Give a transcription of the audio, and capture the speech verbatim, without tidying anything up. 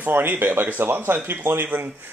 For on eBay. Like I said, a lot of times people don't even